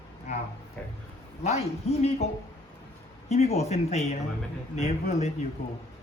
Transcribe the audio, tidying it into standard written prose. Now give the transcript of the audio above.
อ้าว ไล่ฮิมิโกะ ฮิมิโกะเซนเซนะ ทำไมไม่ให้ Never let you go.